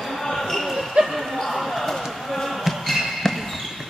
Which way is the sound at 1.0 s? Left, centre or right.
Right.